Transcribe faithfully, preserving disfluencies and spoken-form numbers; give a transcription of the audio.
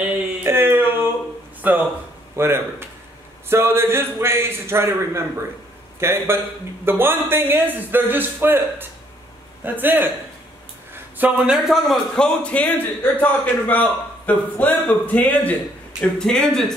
Ayo. So, whatever. So there's just ways to try to remember it. Okay, but the one thing is, is they're just flipped. That's it. So when they're talking about cotangent, they're talking about the flip of tangent. If tangent's